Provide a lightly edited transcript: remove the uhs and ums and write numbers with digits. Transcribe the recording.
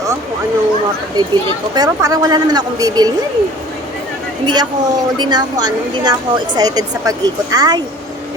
Kung anong mabibili ko. Pero parang wala naman akong bibilhin. Hindi na ako excited sa pag-ikot. Ay!